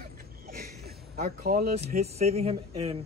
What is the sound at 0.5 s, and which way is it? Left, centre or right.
Speech, right.